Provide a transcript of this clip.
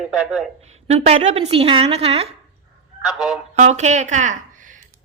18ด้วย 18ด้วยเป็นสี่หางนะคะ ครับผม โอเคค่ะ